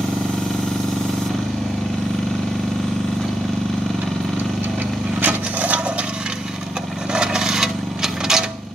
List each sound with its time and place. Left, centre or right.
5.2 s wood: right
7.1 s rub: centre